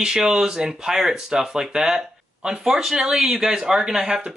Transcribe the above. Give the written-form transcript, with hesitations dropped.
Shows and pirate stuff like that. Unfortunately, you guys are going to have to